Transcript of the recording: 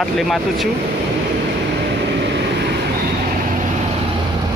457.